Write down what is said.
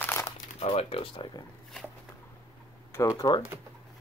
I like ghost typing. Code card.